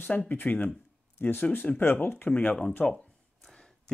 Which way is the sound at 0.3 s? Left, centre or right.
Left.